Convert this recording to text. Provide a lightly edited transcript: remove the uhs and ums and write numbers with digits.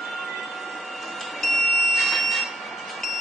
(no speech)